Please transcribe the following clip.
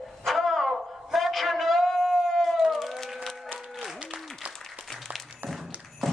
Tom Metronome!